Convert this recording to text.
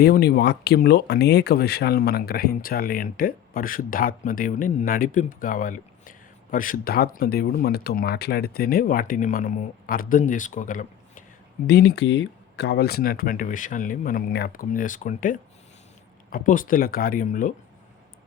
దేవుని వాక్యంలో అనేక విషయాలను మనం గ్రహించాలి అంటే పరిశుద్ధాత్మ దేవుని నడిపింపు కావాలి. పరిశుద్ధాత్మ దేవుడు మనతో మాట్లాడితేనే వాటిని మనము అర్థం చేసుకోగలం. దీనికి కావలసినటువంటి విషయాల్ని మనం జ్ఞాపకం చేసుకుంటే అపోస్తల కార్యంలో.